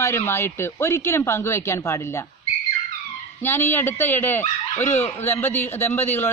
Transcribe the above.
ായിട്ട് ഒരിക്കലും പങ്കുവയ്ക്കാൻ പാടില്ല. ഞാൻ ഈ അടുത്തയിടെ ഒരു ദമ്പതികളോട്